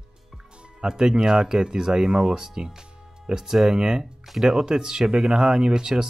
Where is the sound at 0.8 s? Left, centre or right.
Right.